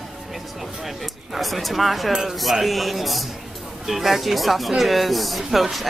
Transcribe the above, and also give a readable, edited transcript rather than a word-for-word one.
Got some tomatoes, beans, veggie sausages, poached